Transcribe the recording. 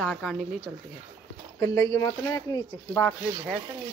धार काटने के लिए चलते हैं। कल ये मत ना एक नीचे बाखरी भैंस।